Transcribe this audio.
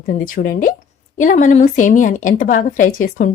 చూడండి. ఇలా మనము సేమియాని ఎంత బాగా ఫ్రై చేసుకుంటే.